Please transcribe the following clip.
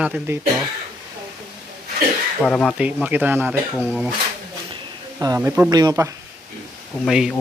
Natin dito para makita na natin kung may problema pa, kung may.